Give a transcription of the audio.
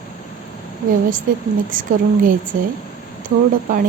व्यवस्थित मिक्स करून घ्यायचं आहे. थोडं पाणी.